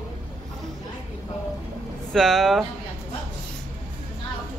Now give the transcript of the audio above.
So.